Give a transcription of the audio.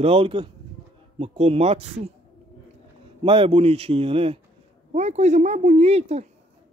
Hidráulica, uma Komatsu. Mas é bonitinha, né? Olha coisa mais bonita.